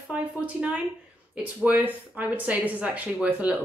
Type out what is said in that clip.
5.49. It's worth, I would say this is actually worth a little